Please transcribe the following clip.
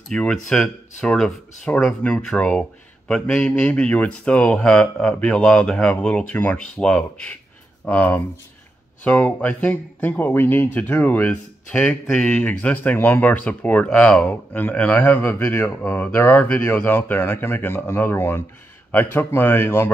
You would sit sort of neutral, but maybe you would still be allowed to have a little too much slouch. So I think what we need to do is take the existing lumbar support out, and I have a video, there are videos out there, and I can make another one. I took my lumbar